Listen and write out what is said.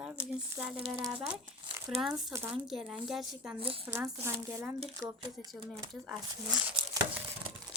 Bugün sizlerle beraber Fransa'dan gelen, gerçekten de Fransa'dan gelen bir gofret açılımı yapacağız aslında.